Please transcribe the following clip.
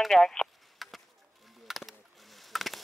MVR.